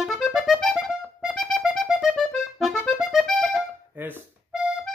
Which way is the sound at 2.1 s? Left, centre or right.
Centre.